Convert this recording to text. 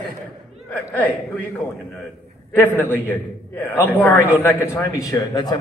Hey, who are you calling a nerd? Definitely you. Yeah, okay, I'm wearing your Nakatomi shirt. That's how